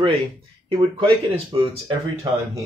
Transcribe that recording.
He would quake in his boots every time he